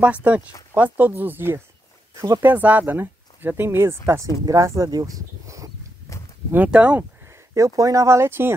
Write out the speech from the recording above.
Bastante, quase todos os dias. Chuva pesada, né? Já tem meses que tá assim, graças a Deus. Então, eu ponho na valetinha.